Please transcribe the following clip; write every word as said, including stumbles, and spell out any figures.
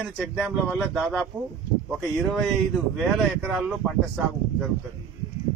Check డ్యాంల వల్ల దాదాపు ఒక ఇరవై ఐదు వేల ఎకరాల్లో పంట సాగు జరుగుతుంది.